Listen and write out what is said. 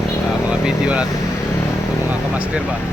Mga video natin ito, mga kamaster ba.